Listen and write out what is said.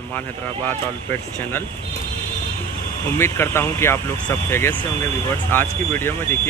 Salman Hyderabad all pets channel. उम्मीद करता हूं कि आप लोग सब खैरियत से होंगे। व्यूअर्स, आज की वीडियो में देखिए।